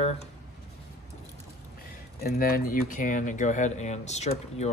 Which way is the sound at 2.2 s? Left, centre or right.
Left.